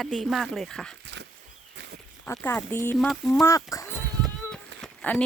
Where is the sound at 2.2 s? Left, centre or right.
Centre.